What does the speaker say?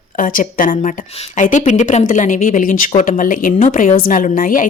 చెప్తానమాట. అయితే పిండి ప్రమిదలు అనేవి వెలిగించుకోవటం వల్ల ఎన్నో ప్రయోజనాలు ఉన్నాయి.